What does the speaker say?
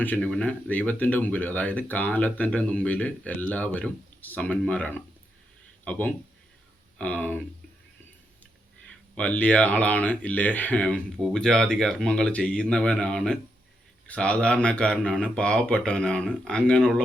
മനുഷ്യന് പിന്നെ ദൈവത്തിന്റെ മുമ്പിൽ, അതായത് കാലത്തിന്റെ മുമ്പിൽ എല്ലാവരും സമന്മാരാണ്. അപ്പം വലിയ ആളാണ്, ഇല്ലേ പൂജാതി കർമ്മങ്ങൾ ചെയ്യുന്നവനാണ്, സാധാരണക്കാരനാണ്, പാവപ്പെട്ടവനാണ്, അങ്ങനെയുള്ള.